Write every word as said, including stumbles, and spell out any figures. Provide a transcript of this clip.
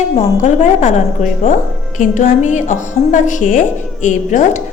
মংগলবাৰে পালন কৰিব, কিন্তু আমি অসমবাসীয়ে এই ব্ৰত।